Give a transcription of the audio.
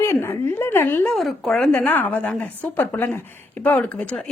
நல்ல நல்ல ஒரு குழந்தைன்னா அவ தாங்க. சூப்பர் பிள்ளைங்க. இப்போ அவளுக்கு வச்சு.